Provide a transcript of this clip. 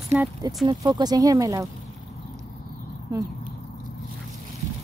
It's not focusing here, my love.